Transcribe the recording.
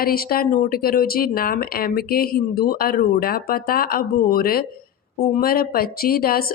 رشتہ نوٹ کرو جی۔ نام ایم کے ہندو اروڑا، پتہ ابوہر، عمر 25 10۔